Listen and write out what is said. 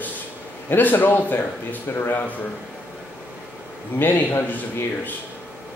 And it's an old therapy. It's been around for many hundreds of years.